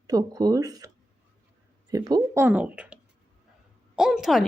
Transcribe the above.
9 ve bu 10 oldu. 10 tane.